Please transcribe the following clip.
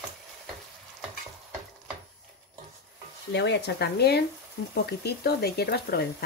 Le voy a echar también un poquitito de hierbas provenzales.